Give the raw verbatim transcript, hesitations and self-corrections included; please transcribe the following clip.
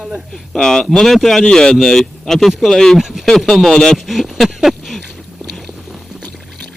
A monety ani jednej, a tu z kolei pełno monet.